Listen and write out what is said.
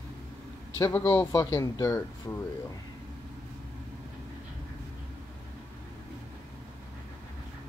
Typical fucking dirt for real.